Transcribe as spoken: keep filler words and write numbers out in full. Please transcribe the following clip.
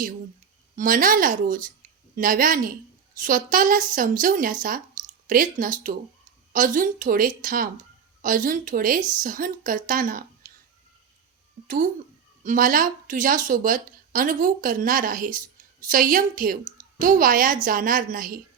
घेऊन मनाला रोज नव्याने स्वतःला समजवण्याचा प्रयत्न असतो. अजून थोडे थांब, अजून थोडे सहन करताना तू मला तुझ्यासोबत अनुभव करणार आहेस. संयम ठेव, तो वाया जाणार नाही.